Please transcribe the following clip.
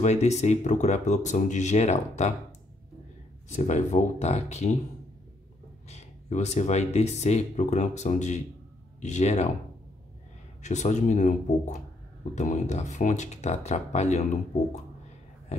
Vai descer e procurar pela opção de geral, tá? Você vai voltar aqui e você vai descer procurando a opção de geral. Deixa eu só diminuir um pouco o tamanho da fonte, que tá atrapalhando um pouco.